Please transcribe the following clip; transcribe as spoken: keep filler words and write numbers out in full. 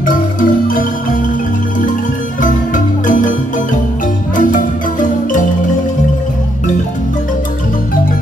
(no speech)